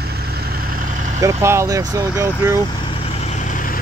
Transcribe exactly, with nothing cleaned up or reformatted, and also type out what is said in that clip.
Got a pile there still to go through.